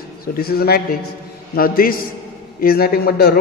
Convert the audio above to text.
So this is a matrix. Now this is nothing but the row.